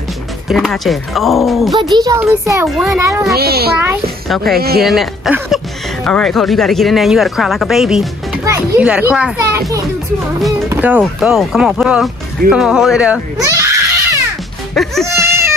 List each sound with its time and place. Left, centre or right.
0.5 s speech: centre
1.8 s a child's voice: centre
3.3 s a child's voice: right
4.8 s speech: centre
14.7 s music: centre
15.1 s a sound: centre